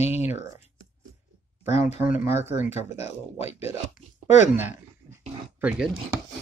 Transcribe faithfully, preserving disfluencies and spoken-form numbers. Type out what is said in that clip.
Paint or a brown permanent marker and cover that little white bit up. Other than that, pretty good.